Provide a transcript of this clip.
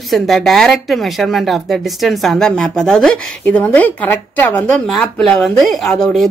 In the direct measurement of the distance on the map. அதாவது இது வந்து கரெக்டாக வந்து மேப்பில் வந்து அதோடைய